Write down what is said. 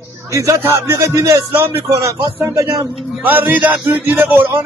اینجا تبلیغ دین اسلام می‌کنن. خواستم بگم من ریدم توی دین قرآن.